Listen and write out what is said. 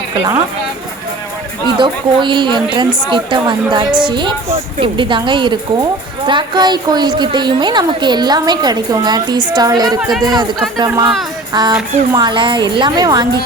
பார்க்கலாம். இதோ கோயில் என்ட்ரன்ஸ் கிட்ட வந்தாச்சு. இப்படி தாங்க இருக்கும். ராக்காயி கோயில்கிட்டையுமே நமக்கு எல்லாமே கிடைக்குங்க. டீ ஸ்டால் இருக்குது, அதுக்கப்புறமா பூ மாலை எல்லாமே வாங்கி.